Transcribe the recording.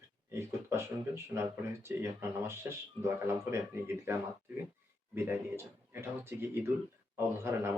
এই খুতবা শুনবেন, শোনার পরে হচ্ছে এই আপনার নামাজ শেষ, দোয়া কালাম পরে আপনি ঈদগাহ মাঠ থেকে বিদায় নিয়ে যাবেন। এটা হচ্ছে কি ঈদুল আযহার নামাজ।